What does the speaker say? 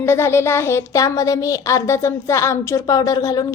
झालेला आहे. त्यामध्ये मी अर्धा चमचा आमचूर पावडर घालून.